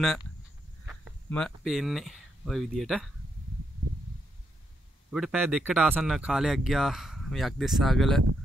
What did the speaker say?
ම පේන්නේ ඔය විදියට. අපිට පැය දෙකකට ආසන්න කාලයක් ගියා මේ යක්දෙස්සාගල.